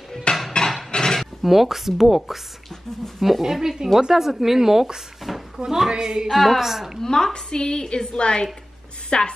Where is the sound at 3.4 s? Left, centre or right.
Centre.